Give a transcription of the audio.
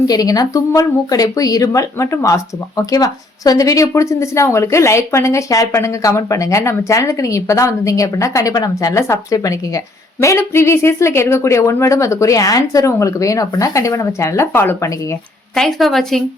கேட்டீங்கன்னா தும்மல், மூக்கடைப்பு, இருமல் மற்றும் ஆஸ்துமா. ஓகேவா? ஸோ இந்த வீடியோ பிடிச்சிருந்துச்சுன்னா உங்களுக்கு லைக் பண்ணுங்க, ஷேர் பண்ணுங்க, கமெண்ட் பண்ணுங்க. நம்ம சேனலுக்கு நீங்க இப்பதான் வந்திருந்தீங்க அப்படின்னா கண்டிப்பா நம்ம சேனலை சப்ஸ்கிரைப் பண்ணிக்கோங்க. மேலும் ப்ரீவியஸ் இயர்ஸ்ல கேட்கக்கூடிய ஒன்வேர்டும் அதுக்குரிய ஆன்சரும் உங்களுக்கு வேணும் அப்படின்னா கண்டிப்பா நம்ம சேனலை ஃபாலோ பண்ணிக்கோங்க. Thanks for வாட்சிங்.